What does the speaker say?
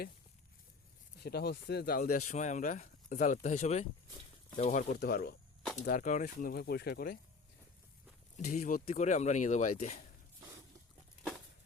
সেটা হচ্ছে জাল দেওয়ার সময় আমরা জালের হিসাবে ব্যবহার করতে পারবো, যার কারণে সুন্দরভাবে পরিষ্কার করে ঢিস ভর্তি করে আমরা নিয়ে যাবো বাড়িতে।